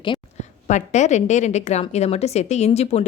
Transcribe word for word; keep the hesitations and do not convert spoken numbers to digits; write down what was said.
பட்டை ரெண்டே ரெண்டு கிராம் இதை மட்டும் சேர்த்து இஞ்சி பூண்டு.